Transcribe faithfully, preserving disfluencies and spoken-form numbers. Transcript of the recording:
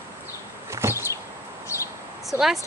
So last